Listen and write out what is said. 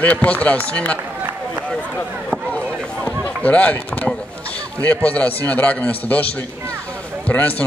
Lijep pozdrav svima. Radi, evo ga. Lijep pozdrav svima, drago mi je da ste došli. Prvenstveno